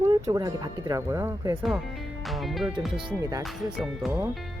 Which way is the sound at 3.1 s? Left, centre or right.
Centre.